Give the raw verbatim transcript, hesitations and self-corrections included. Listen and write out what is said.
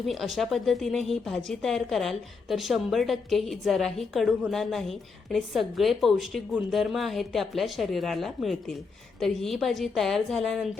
तुम्ही अशा पद्धतीने ही भाजी तयार कराल तर शंभर टक्के ही जराही कडू होणार नाही आणि सगळे पौष्टिक गुणधर्म आहेत ते आपल्या शरीराला मिळतील. तर ही भाजी तयार झाल्यानंतर.